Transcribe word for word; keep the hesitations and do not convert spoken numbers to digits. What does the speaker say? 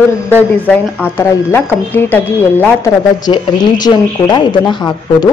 Design ಆ ಥರ ಇಲ್ಲ, ಕಂಪ್ಲೀಟಾಗಿ ಎಲ್ಲ ಥರದ ಜೆ ರಿಲಿಜಿಯನ್ ಕೂಡ ಇದನ್ನು ಹಾಕ್ಬೋದು.